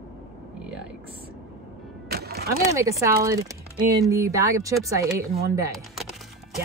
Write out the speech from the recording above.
Yikes. I'm gonna make a salad in the bag of chips I ate in one day.